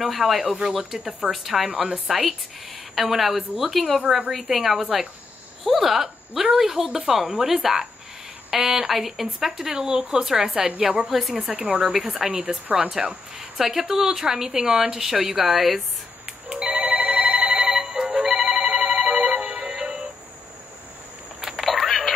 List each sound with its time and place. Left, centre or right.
0.0 s speech: centre
16.4 s telephone bell ringing: right
16.8 s telephone bell ringing: right
17.6 s music: centre
21.4 s a sound: centre